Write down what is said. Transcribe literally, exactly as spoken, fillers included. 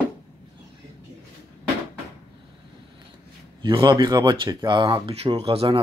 Yuka bir kaba çek. Aha, şu kazana.